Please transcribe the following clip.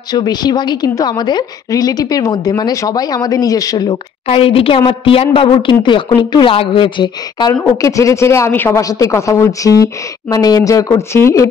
বেশিরভাগই কিন্তু আমাদের রিলেটিভের মধ্যে, মানে সবাই আমাদের নিজস্ব লোক। আর এদিকে আমার তিয়ান বাবুর কিন্তু এখন একটু রাগ হয়েছে, কারণ ওকে ছেড়ে ছেড়ে আমি সবার সাথে কথা বলছি, মানে এনজয় করছি।